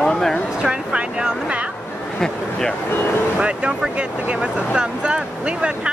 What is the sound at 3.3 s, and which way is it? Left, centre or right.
Speech, centre.